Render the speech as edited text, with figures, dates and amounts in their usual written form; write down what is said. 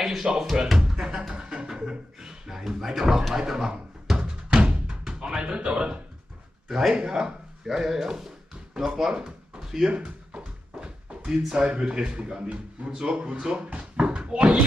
Eigentlich schon aufhören. Nein, weitermachen, weitermachen. War mein dritter, oder? 3, ja. Ja. Nochmal. 4. Die Zeit wird heftig, Andi. Gut so, gut so. Oh.